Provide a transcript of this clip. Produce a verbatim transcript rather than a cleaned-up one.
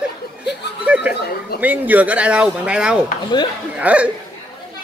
Miếng dừa ở đây đâu, bàn tay đâu? Không biết. Ừ.